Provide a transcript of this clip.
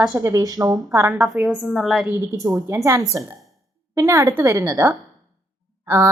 ഗവേഷണവും current affairs എന്നുള്ള രീതിക്ക് ചോദിക്കാൻ ചാൻസ് ഉണ്ട്. പിന്നെ അടുത്ത് വരുന്നത്